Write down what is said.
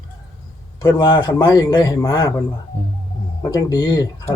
เพิ่นว่าคันมาเองได้ให้มาเพิ่นว่า มันจังดีคัน